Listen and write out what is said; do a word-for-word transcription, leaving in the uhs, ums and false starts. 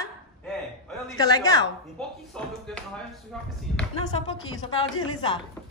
É, olha ali. Fica legal. Um pouquinho só, viu? Porque senão vai sujar a piscina. Não, só um pouquinho, só pra ela deslizar.